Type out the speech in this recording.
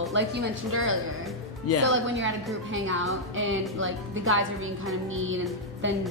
Like you mentioned earlier. Yeah. So like when you're at a group hangout and like the guys are being kind of mean and then